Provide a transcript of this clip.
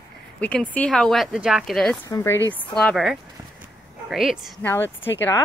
We can see how wet the jacket is from Brady's slobber. Great, now let's take it off.